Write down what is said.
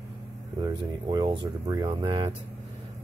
If there's any oils or debris on that.